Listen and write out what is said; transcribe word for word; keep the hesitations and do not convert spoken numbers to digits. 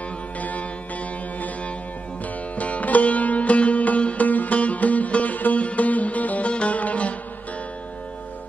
(no speech)